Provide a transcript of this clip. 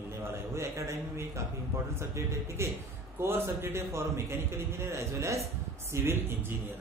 मिलने वाला है। वो एकेडमी में काफ़ी इंपॉर्टेंट सब्जेक्ट है, ठीक है। कोर सब्जेक्ट है for mechanical engineer as well as civil engineer.